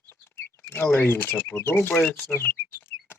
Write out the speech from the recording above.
Але їм це подобається.